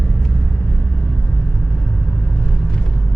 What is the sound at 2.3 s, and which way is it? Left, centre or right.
Vehicle, left.